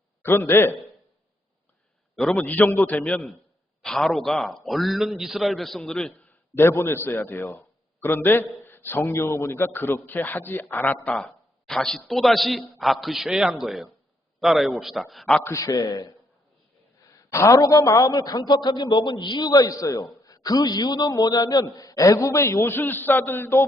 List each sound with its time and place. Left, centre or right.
0.3 s a man's voice: left
2.1 s a man's voice: centre
2.4 s a man's voice: left
3.8 s a man's voice: centre
5.8 s a man's voice: centre
6.6 s a man's voice: left
11.7 s a man's voice: centre
15.3 s a man's voice: centre
15.5 s a man's voice: left
17.0 s a man's voice: left